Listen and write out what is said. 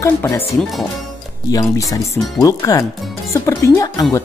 Pada Shinko. Yang bisa disimpulkan, sepertinya anggota